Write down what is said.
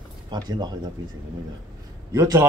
發展落去就變成咁樣樣。如果再